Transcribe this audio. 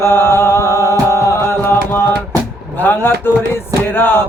আমার ভাঙা তরি সেরা।